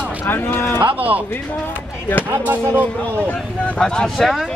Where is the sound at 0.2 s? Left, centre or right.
Left.